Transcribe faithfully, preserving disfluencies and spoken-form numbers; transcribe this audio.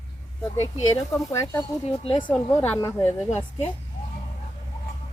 তো দেখি এরকম কয়েকটা পুঁটি উঠলে চলবো, রান্না হয়ে যাবে আজকে।